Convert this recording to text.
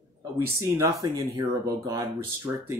We see nothing in here about God restricting.